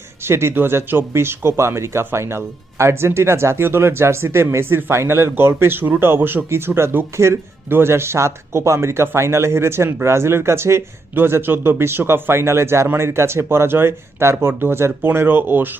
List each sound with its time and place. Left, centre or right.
0.3 s speech: right